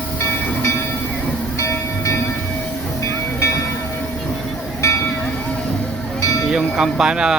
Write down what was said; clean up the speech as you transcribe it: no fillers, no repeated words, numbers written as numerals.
Yung kampana.